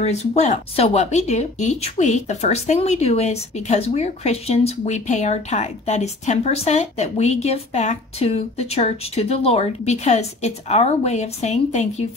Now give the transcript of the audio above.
As well. So what we do each week, the first thing we do is, because we are Christians, we pay our tithe. That is 10% that we give back to the church, to the Lord, because it's our way of saying thank you.